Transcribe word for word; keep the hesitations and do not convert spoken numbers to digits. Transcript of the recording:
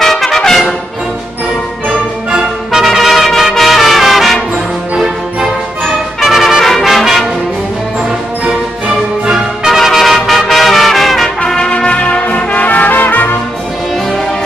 (no speech)